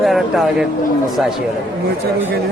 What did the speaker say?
Target 85 হলে।